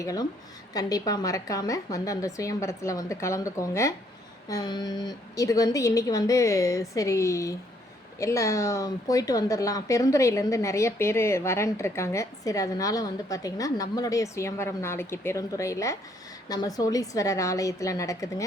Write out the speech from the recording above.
கண்டிப்பாக மறக்காமல் வந்து அந்த சுயம்பரத்தில் வந்து கலந்துக்கோங்க. இது வந்து இன்றைக்கி வந்து சரி எல்லாம் போயிட்டு வந்துடலாம். பெருந்துறையிலேருந்து நிறைய பேர் வரன்ட்டு இருக்காங்க. சரி, அதனால் வந்து பார்த்திங்கன்னா நம்மளுடைய சுயம்வரம் நாளைக்கு பெருந்துறையில் நம்ம சோழீஸ்வரர் ஆலயத்தில் நடக்குதுங்க.